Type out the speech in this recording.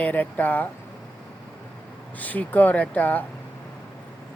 একটা শিকড় একটা।